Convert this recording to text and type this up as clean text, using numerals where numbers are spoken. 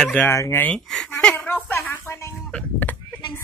Ada ngai. Mane robah aku ning.